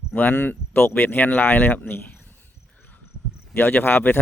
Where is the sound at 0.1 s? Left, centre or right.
Left.